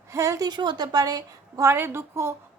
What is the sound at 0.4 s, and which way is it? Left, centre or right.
A woman's voice, right.